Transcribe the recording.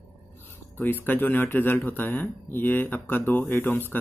तो इसका जो नेट रिजल्ट होता है ये आपका दो 8 ohms का।